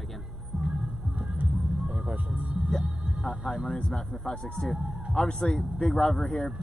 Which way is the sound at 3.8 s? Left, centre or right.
Centre.